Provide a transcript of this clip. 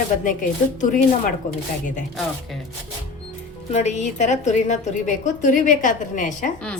ಬದನೆಕಾಯಿದು ತುರಿನ ಮಾಡ್ಕೋಬೇಕಾಗಿದೆ. ನೋಡಿ, ಈ ತರ ತುರಿನ ತುರಿಬೇಕು. ತುರಿಬೇಕಾದ್ರೆ ಆಶಾ.